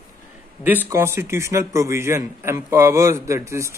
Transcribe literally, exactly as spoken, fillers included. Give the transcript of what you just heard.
This constitutional provision empowers the district.